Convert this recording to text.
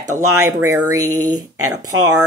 At the library, at a park.